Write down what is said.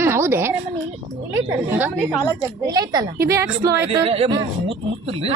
ಹೌದೇ? ಇದು ಯಾಕೆ ಸ್ಲೋ ಆಯ್ತು? ಮುತ್ತಲ್ರಿ.